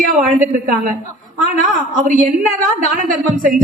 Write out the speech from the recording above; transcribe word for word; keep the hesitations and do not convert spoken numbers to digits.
வாழ்ந்துட்டு இருக்காங்க. ஆனா அவர் என்னதான் தான தர்மம் செஞ்ச.